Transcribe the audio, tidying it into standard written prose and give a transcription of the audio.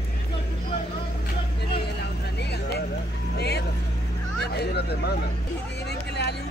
De la otra liga. Ahí la semana. Y dicen que le salió un